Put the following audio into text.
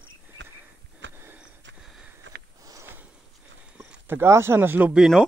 Tag-asa na sa lubi, no?